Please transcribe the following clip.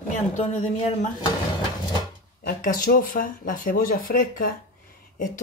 Mi Antonio de mi alma, alcachofa, la cebolla fresca. Esto.